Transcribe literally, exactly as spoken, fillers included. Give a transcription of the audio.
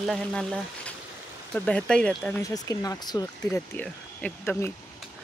नाला है नाला, पर बहता ही रहता है हमेशा, इसकी नाक सुरकती रहती है एकदम ही।